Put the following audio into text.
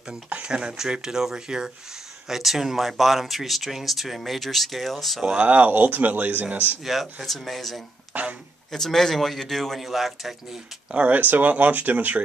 And kind of draped it over here. I tuned my bottom three strings to a major scale. So wow, ultimate laziness. Yeah, it's amazing. It's amazing what you do when you lack technique. All right, so why don't you demonstrate?